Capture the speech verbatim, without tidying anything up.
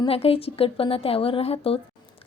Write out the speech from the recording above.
ना काही चिकटपणा त्यावर राहतोच.